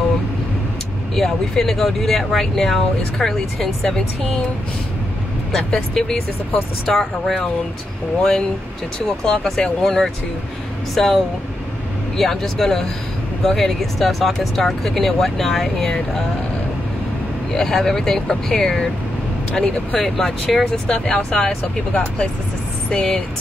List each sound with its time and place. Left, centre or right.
1.1 s speech: centre
5.9 s speech: centre
17.5 s speech: centre
20.0 s speech: centre